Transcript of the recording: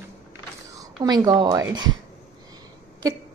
Oh my God.